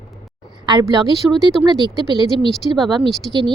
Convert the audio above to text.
আর ব্লগের শুরুতেই তোমরা দেখতে পেলে যে মিষ্টির বাবা মিষ্টিকে নিয়ে।